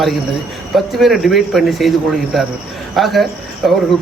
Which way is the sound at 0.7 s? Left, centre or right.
Centre.